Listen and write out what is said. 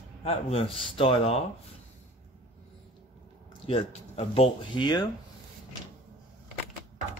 Alright, we're going to start off. You got a bolt here.